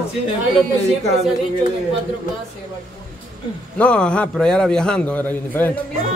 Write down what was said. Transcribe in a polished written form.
Es lo que siempre se ha dicho en el 4K, cero alcohol. No, ajá, pero ya era viajando, era bien diferente.